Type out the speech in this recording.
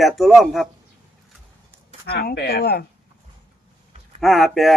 8ตัวร่องครับ สอง 58 ตัว 58